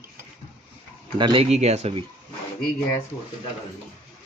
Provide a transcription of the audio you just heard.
डलेगी gas अभी। डल गई gas, और कितना डलनी।